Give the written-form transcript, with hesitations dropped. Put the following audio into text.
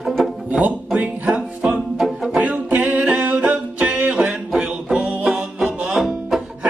Won't we have fun? We'll get out of jail and we'll go on the bum.